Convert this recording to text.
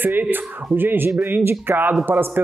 Efeito, o gengibre é indicado para as